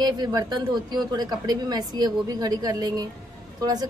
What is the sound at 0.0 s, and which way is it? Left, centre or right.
A woman's voice, centre.